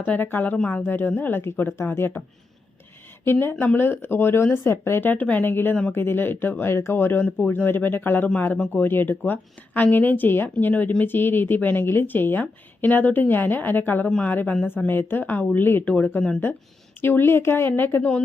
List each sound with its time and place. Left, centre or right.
0.0 s speech: left
3.3 s speech: left
14.1 s speech: centre
14.8 s speech: left